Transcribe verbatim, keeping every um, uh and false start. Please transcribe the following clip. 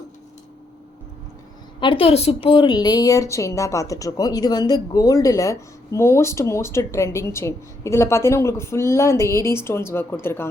அடுத்து ஒரு super layer chain தான் பார்த்துட்ருக்கோம். இது வந்து கோல்டில் most most trending chain. இதில் பார்த்தீங்கன்னா உங்களுக்கு ஃபுல்லாக இந்த ஏடி ஸ்டோன்ஸ் ஒர்க் கொடுத்துருக்காங்க.